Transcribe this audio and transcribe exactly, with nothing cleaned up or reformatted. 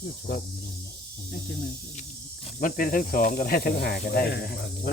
มันเป็นทั้งสองก็ได้ทั้งหาก็ได้นะ